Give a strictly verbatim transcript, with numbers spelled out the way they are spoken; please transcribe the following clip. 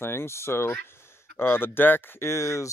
Things. So uh, the deck is